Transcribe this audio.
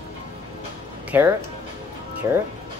Carrot? Carrot?